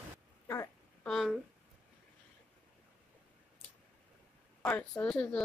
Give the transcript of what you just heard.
Alright, so this is the